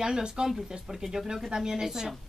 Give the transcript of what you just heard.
Los cómplices, porque yo creo que también eso.